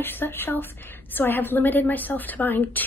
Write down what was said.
That shelf, so I have limited myself to buying